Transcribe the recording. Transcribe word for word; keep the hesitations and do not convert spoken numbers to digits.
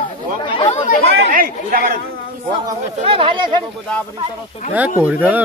କରିଦେବା।